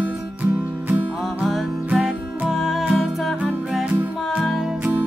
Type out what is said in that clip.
100 miles, 100 miles.